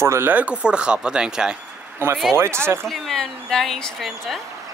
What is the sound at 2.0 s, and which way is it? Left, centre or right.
Speech, right.